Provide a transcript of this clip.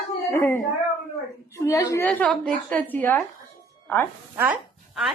শুয়া শুয়া সব দেখতেছি। আয় আয় আয় আয়।